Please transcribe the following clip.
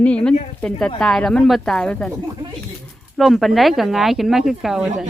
นี่มันเป็นตาตายแล้วมันบ่ตายว่าซั่น ล่มปานใดก็หงายขึ้นมาคือเก่าว่าซั่น